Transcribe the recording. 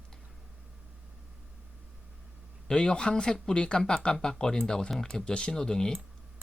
여기가 황색불이 깜빡깜빡 거린다고 생각해보죠. 신호등이.